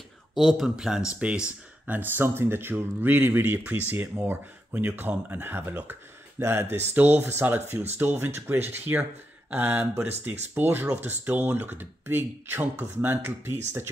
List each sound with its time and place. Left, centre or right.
0.3 s speech: centre; by 13.8 s right